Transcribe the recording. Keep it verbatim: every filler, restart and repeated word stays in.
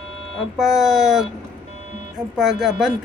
Ang pag ang pag-abante.